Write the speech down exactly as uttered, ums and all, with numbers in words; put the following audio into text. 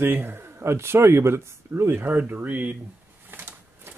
I'd show you, but it's really hard to read.